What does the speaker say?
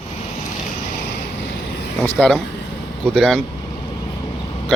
നമസ്കാരം. കുതിരാൻ.